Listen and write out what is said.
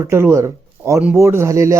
पोर्टलवर ऑनबोर्ड झालेल्या.